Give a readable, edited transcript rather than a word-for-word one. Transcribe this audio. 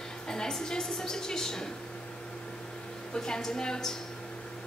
And I suggest a substitution. We can denote